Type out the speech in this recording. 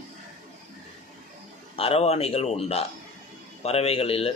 அரவாணிகள் உண்டா? பறவைகளில்.